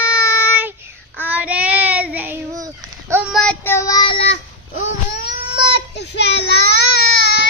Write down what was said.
অরে যাইবো উম্মত ওয়ালা উম্মত ফেলাই।